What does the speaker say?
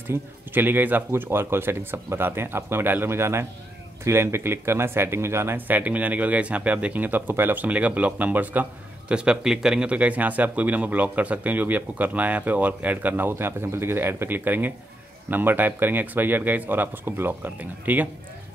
थी। तो चलिए गाइस आपको कुछ और कॉल सेटिंग सब बताते हैं। आपको यहाँ डायलर में जाना है, 3 लाइन पे क्लिक करना है, सेटिंग में जाना है। सेटिंग में जाने के बाद गाइस यहाँ पे आप देखेंगे तो आपको पहला ऑप्शन मिलेगा ब्लॉक नंबर्स का। तो इस पर आप क्लिक करेंगे तो गाइस यहाँ से आप कोई भी नंबर ब्लॉक कर सकते हैं, जो भी आपको करना है या फिर और ऐड करना हो तो यहाँ पे सिंपल तरीके से ऐड पे क्लिक करेंगे, नंबर टाइप करेंगे XYZ guys और आप उसको ब्लॉक कर देंगे, ठीक है।